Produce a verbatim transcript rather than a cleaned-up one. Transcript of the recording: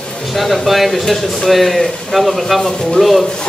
בשנת אלפיים ושש עשרה כמה וכמה פעולות.